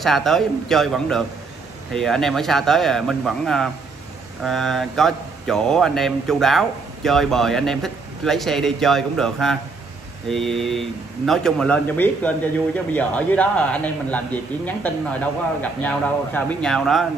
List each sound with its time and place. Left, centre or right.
0.0 s speech: centre